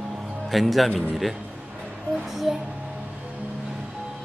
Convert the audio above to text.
벤자민이래. 어디에?